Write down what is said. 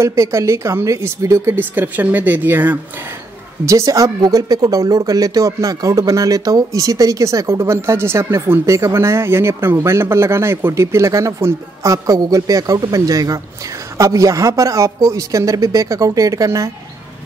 पे का लिंक हमने इस वीडियो के डिस्क्रिप्शन में दे दिया है। जैसे आप गूगल पे को डाउनलोड कर लेते हो, अपना अकाउंट बना लेता हो, इसी तरीके से अकाउंट बनता है जैसे आपने फ़ोनपे का बनाया, यानी अपना मोबाइल नंबर लगाना, एक OTP लगाना, फ़ोन आपका गूगल पे अकाउंट बन जाएगा। अब यहाँ पर आपको इसके अंदर भी bank account add करना है।